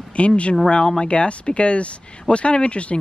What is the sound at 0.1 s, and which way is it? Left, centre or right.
Speech, left.